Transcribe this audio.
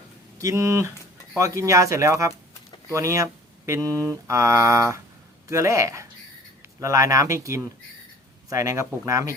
กินพอกินยาเสร็จแล้วครับ ตัวนี้ครับเป็น เกลือแร่ ละลายน้ำให้กิน ใส่ในกระปุกน้ำให้